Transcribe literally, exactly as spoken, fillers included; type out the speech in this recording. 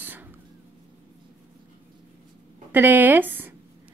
tres.